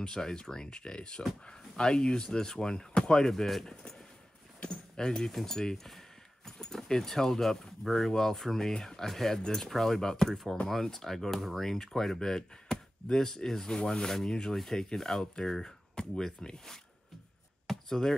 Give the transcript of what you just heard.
Sized range day. So I use this one quite a bit. As you can see, it's held up very well for me. I've had this probably about 3-4 months. I go to the range quite a bit. This is the one that I'm usually taking out there with me. So there